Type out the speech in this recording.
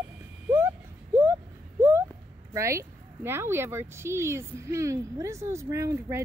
Whoop, whoop, whoop, right? Now we have our cheese. What is those round red